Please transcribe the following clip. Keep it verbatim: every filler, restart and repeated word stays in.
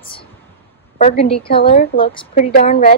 Burgundy color looks pretty darn red.